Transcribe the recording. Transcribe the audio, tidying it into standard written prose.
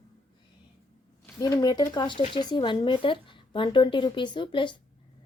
దీని metre cost వచ్చేసి 1 metre 120 rupees plus.